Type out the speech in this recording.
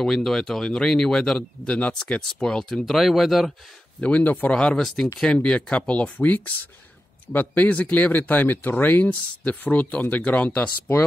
Window at all. In rainy weather, the nuts get spoiled. In dry weather, the window for harvesting can be a couple of weeks. But basically every time it rains, the fruit on the ground does spoil.